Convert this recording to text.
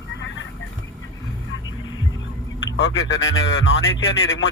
Okay sir, నేను non AC అని remove.